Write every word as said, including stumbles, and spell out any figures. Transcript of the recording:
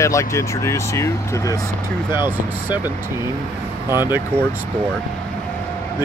I'd like to introduce you to this two thousand seventeen Honda Accord Sport.